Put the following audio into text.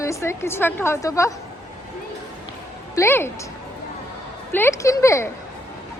হয়েছে কিছু একটা হয়তো বা। প্লেট প্লেট কিনবে।